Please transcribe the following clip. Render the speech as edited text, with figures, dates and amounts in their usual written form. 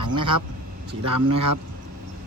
งนะครับ สีดำนะครับ